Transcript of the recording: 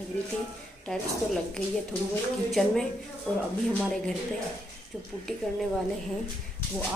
लग रही थी, टाइल्स तो लग गई है थोड़ी बहुत किचन में। और अभी हमारे घर पे जो पुट्टी करने वाले हैं वो।